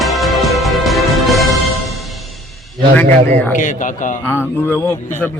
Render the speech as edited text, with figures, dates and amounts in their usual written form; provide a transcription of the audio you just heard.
Okay కాకా. నువ్వేమో పిస.